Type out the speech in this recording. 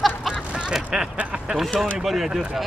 Don't tell anybody I did that.